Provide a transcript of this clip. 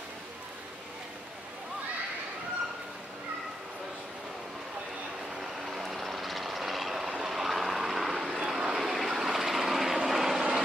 (no speech)